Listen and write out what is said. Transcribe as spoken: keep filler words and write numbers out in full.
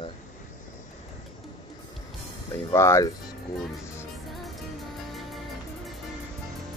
Tem várias cores.